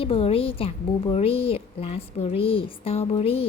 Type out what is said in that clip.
เบอร์รี่จากบลูเบอร์รี่ ราสเบอร์รี่ สตรอเบอร์รี่